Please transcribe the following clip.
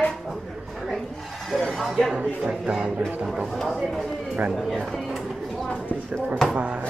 $5 lang to. Brand niya. Ito for 5.